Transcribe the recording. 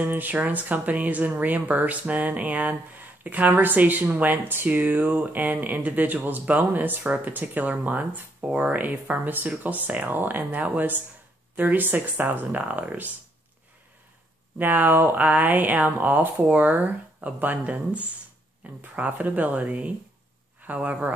and insurance companies and reimbursement, and the conversation went to an individual's bonus for a particular month for a pharmaceutical sale, and that was $36,000. Now, I am all for abundance and profitability. However,